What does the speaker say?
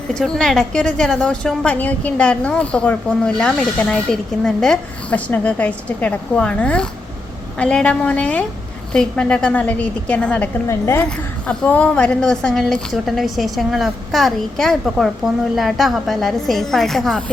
കിച്ചൂട്ടന് ഇടയ്ക്കൊരു ജലദോഷവും പനിയൊക്കെ ഉണ്ടായിരുന്നു. ഇപ്പോൾ കുഴപ്പമൊന്നുമില്ല, മിടുക്കനായിട്ടിരിക്കുന്നുണ്ട്. ഭക്ഷണമൊക്കെ കഴിച്ചിട്ട് കിടക്കുവാണ്. അല്ലേടാ മോനെ? ട്രീറ്റ്മെൻറ്റൊക്കെ നല്ല രീതിക്ക് തന്നെ നടക്കുന്നുണ്ട്. അപ്പോൾ വരും ദിവസങ്ങളിൽ കിച്ചൂട്ടന്റെ വിശേഷങ്ങളൊക്കെ അറിയിക്കാം. ഇപ്പോൾ കുഴപ്പമൊന്നുമില്ല കേട്ടോ. അപ്പോൾ എല്ലാവരും സേഫായിട്ട് ഹാപ്പി.